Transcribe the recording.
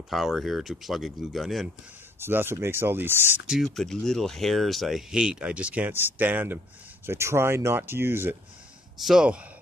Power here to plug a glue gun in. So that's what makes all these stupid little hairs I hate. I just can't stand them. So I try not to use it. So.